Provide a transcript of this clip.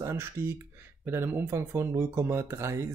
Anstieg mit einem Umfang von 0,3.